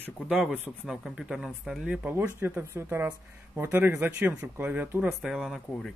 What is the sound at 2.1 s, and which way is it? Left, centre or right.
A man's voice, right.